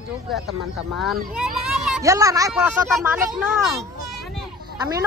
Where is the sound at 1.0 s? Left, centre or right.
Centre.